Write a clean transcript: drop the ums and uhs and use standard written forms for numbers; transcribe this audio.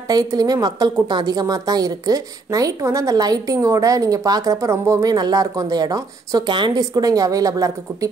டயத்துலையுமே மக்கள் கூட்டம் அதிகமாக தான் இருக்குது. நைட் வந்து அந்த லைட்டிங்கோட நீங்கள் பார்க்குறப்ப ரொம்பவுமே நல்லாயிருக்கும் அந்த இடம். ஸோ கேண்டிஸ் கூட இங்கே அவைலபிளாக இருக்குது. குட்டி.